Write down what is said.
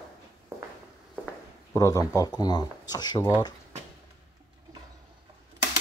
Buradan balkona çıxışı var.